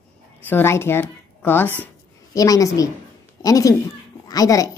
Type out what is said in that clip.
So write here cos A minus B, anything, either.